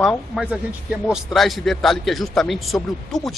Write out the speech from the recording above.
Mas a gente quer mostrar esse detalhe que é justamente sobre o tubo de